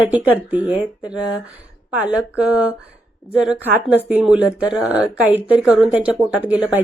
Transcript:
करते आहे. तर पालक जर खात नसतील मुलं तर काहीतरी करून त्यांच्या पोटात गेलं पाहिजे.